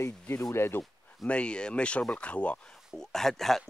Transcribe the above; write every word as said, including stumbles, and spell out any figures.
يدي لولادو، ما ما يشرب القهوة. هاد.